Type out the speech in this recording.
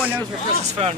One knows where Chris's phone.